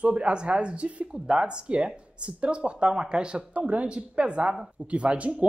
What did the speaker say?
Sobre as reais dificuldades que é se transportar uma caixa tão grande e pesada, o que vai de encontro.